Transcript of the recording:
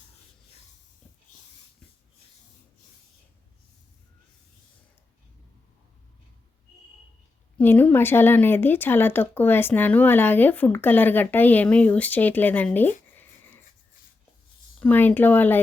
నేను మసాలా అనేది చాలా తక్కువ వేస్తున్నాను. అలాగే ఫుడ్ కలర్ గట్టా ఏమీ యూస్ చేయట్లేదండి. మా ఇంట్లో వాళ్ళు.